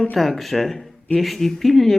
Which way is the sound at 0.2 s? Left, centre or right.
Centre.